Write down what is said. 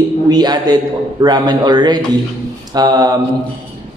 We added ramen already.